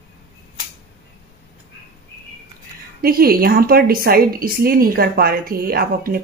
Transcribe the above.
देखिए यहाँ पर डिसाइड इसलिए नहीं कर पा रहे थे आप अपने